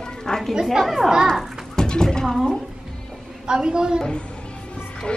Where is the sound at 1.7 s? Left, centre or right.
Centre.